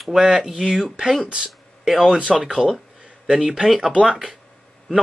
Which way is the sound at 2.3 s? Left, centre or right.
Centre.